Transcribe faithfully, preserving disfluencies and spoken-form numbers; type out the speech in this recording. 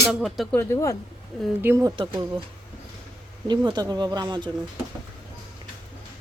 ভর্তা করে দেবো আর ডিম ভর্তা করব, ডিম ভর্তা করবো আবার আমার জন্য।